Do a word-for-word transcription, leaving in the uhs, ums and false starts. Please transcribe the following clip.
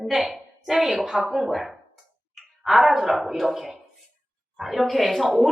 근데 쌤이 이거 바꾼 거야. 알아두라고 이렇게. 자, 이렇게 해서.